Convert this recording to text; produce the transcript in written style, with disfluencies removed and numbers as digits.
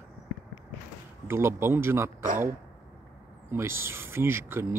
Do Lobão de Natal, uma esfinge canina.